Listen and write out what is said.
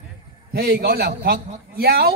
Thì gọi là Phật giáo.